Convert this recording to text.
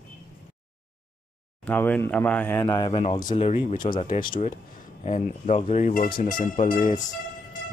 Now in my hand I have an auxiliary which was attached to it, and the auxiliary works in a simple way. It's